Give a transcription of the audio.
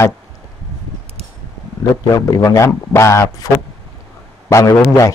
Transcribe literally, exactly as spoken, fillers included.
Click vô bị quảng cáo ba phút ba mươi bốn giây.